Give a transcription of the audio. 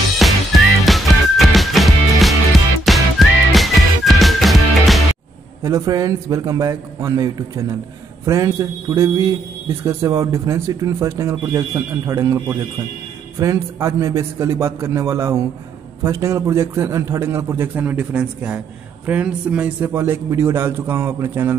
Hello friends, welcome back on my YouTube channel. Friends, today we discuss about difference between first angle projection and third angle projection. Friends, आज मैं basically बात करने वाला हूँ first angle projection and third angle projection में difference क्या है। Friends, मैं इससे पहले एक वीडियो डाल चुका हूँ अपने चैनल।